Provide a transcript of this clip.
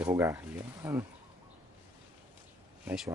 Huga. Yan. Nice one.